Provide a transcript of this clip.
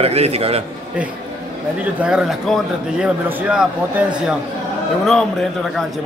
Característica, ¿verdad? Melillo te agarra en las contras, te lleva en velocidad, potencia, es un hombre dentro de la cancha.